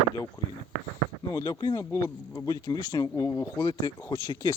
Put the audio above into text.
Для України. Ну, для України було б будь-яким рішенням ухвалити хоч якесь.